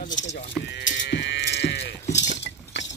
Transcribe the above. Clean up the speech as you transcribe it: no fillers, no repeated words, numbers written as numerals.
اتے جان۔